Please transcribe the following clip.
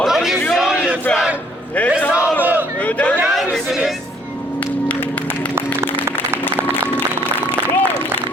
Adisyon lütfen. Hesabı öder misiniz?